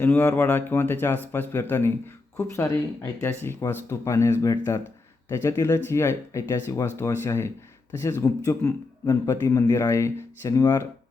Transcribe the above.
शनिवारवाडा किंवा त्याच्या आसपास फिरताना खूप सारी ऐतिहासिक वास्तू पाहण्यास भेटतात. त्याच्यातीलच ही ऐतिहासिक वास्तू अशी आहे. तसेच गुपचूप गणपती मंदिर आहे. शनिवार.